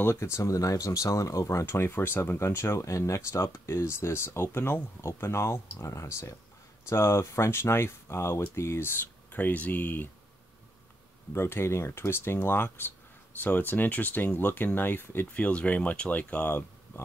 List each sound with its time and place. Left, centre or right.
0.0 s speech: left
11.3 s speech: left
15.3 s speech: centre